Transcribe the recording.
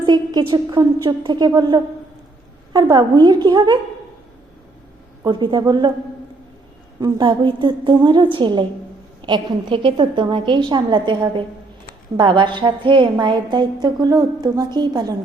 কিছুক্ষণ চুপ থেকে বলল, আর বাবুইয়ের কি হবে? অর্পিতা বলল, বাবুই তো তোমারও ছেলে, এখন থেকে তো তোমাকেই সামলাতে হবে। বাবার সাথে মায়ের দায়িত্বগুলো তোমাকেই পালন।